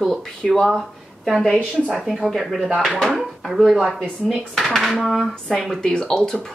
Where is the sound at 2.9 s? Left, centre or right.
Centre.